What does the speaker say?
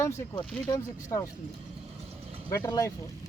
Times ఎక్కువ, 3 times extra వస్తుంది. Better life.